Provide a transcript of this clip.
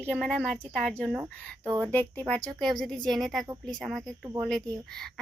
Camera মারছি তার জন্য। তো দেখতে পাচ্ছ, কেউ যদি জেনে থাকো প্লিজ আমাকে একটু বলে দিও।